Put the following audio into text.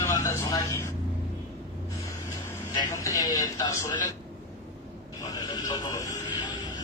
জোনাকি। দেখুন তার শরীরে।